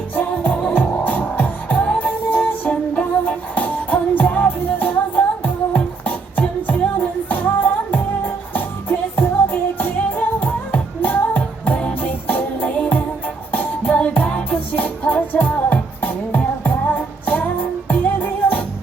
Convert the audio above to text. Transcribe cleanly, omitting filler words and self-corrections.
어느 늦은 밤 혼자 들어서고 춤추는 사람들 그 속에 그녀와 너 왠지 끌리는 널 갖고 싶어져. 그녀가 참.